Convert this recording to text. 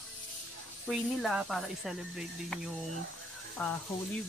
Way nila para i-celebrate din yung Holy